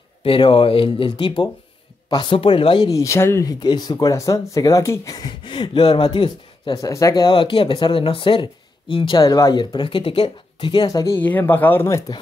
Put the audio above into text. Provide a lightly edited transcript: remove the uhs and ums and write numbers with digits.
Pero el tipo pasó por el Bayern y ya su corazón se quedó aquí. Lothar Matthäus. O sea, se ha quedado aquí a pesar de no ser hincha del Bayern. Pero es que te quedas aquí y es embajador nuestro.